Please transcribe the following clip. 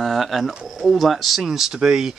And all that seems to be